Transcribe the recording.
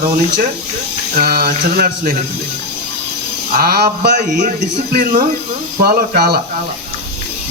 నుంచే చిన్ననాటి స్నేహితులు. ఆ అబ్బాయి డిసిప్లిన్ ఫాలో కాల.